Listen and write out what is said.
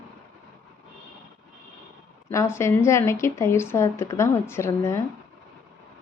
நான் செஞ்ச அன்னைக்கு தயிர் சாதத்துக்கு தான் வச்சுருந்தேன்.